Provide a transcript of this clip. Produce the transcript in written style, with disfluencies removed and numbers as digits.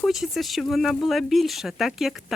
Хочеться, щоб вона була більша, так як та.